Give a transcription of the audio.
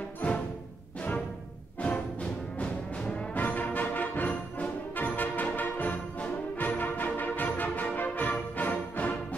(no speech)